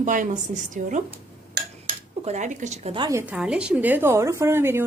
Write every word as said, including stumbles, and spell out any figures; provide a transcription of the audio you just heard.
Baymasın istiyorum. Bu kadar, bir kaşık kadar yeterli. Şimdi doğru fırına veriyorum.